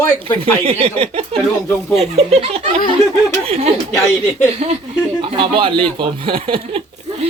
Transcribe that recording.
ย เป็นไข่ก็ยังต้องเป็นห่วงทรงผม ใหญ่ดิ เอาบ่อันรีดผม.